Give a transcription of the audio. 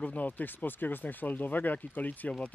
Zarówno tych z Polskiego Stronnictwa Ludowego, jak i Koalicji Obywatelskiej.